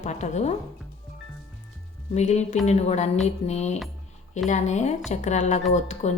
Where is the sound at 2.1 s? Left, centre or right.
Left.